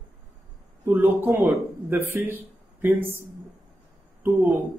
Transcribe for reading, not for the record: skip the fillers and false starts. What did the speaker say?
To locomote, the fish fins to